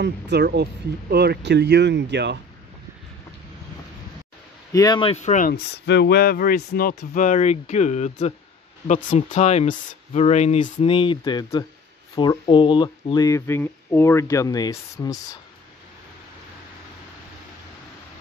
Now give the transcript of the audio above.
Center of Örkelljunga. Yeah, my friends, the weather is not very good, but sometimes the rain is needed for all living organisms.